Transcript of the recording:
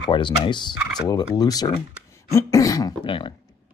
Quite as nice. It's a little bit looser. Anyway.